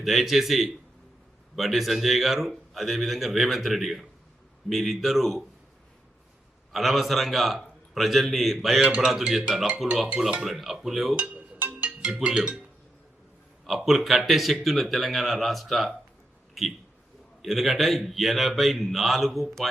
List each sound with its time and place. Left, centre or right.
0.0 s speech: centre
6.7 s speech: centre
11.2 s music: right
11.9 s music: right
13.7 s speech: centre
17.4 s speech: centre